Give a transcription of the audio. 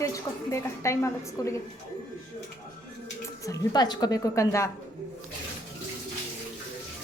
ಹಚ್ಕೊ ಬೇಗ, ಟೈಮ್ ಆಗುತ್ತೆ ಸ್ಕೂಲಿಗೆ. ಸ್ವಲ್ಪ ಹಚ್ಕೋಬೇಕು ಕಂದ.